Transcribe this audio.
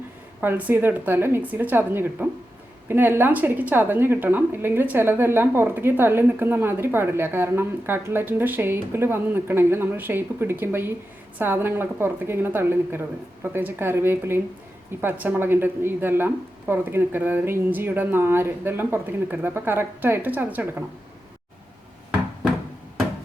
Pulse ചെയ്തെടുത്താൽ മിക്സിയിൽ ചതഞ്ഞ് കിട്ടും. പിന്നെ എല്ലാം ശരിക്കും ചതഞ്ഞ് കിട്ടണം, ഇല്ലെങ്കിൽ ചിലതെല്ലാം പുറത്തേക്ക് തള്ളി നിൽക്കുന്ന മാതിരി പാടില്ല. കാരണം കട്ട്ലറ്റിന്റെ ഷേപ്പിൽ വന്ന് നിൽക്കണമെങ്കിൽ നമ്മൾ ഷേപ്പ് പിടിക്കുമ്പോൾ ഈ സാധനങ്ങളൊക്കെ പുറത്തേക്ക് ഇങ്ങനെ തള്ളി നിൽക്കരുത്. പ്രത്യേകിച്ച് കറിവേപ്പിലയും ഈ പച്ചമുളകിന്റെ ഇതെല്ലാം പുറത്തേക്ക് നിൽക്കരുത്. അതുപോലെ ഇഞ്ചിയുടെ നാര് ഇതെല്ലാം പുറത്തേക്ക് നിൽക്കരുത്. അപ്പോൾ കറക്റ്റായിട്ട് ചതച്ചെടുക്കണം.